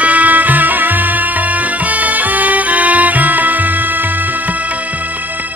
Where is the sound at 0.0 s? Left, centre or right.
Right.